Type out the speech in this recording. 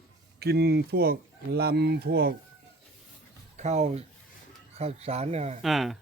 กินพวกลำพวกข้าวสารน่ะ